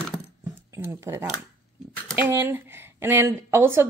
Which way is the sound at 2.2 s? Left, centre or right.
Right.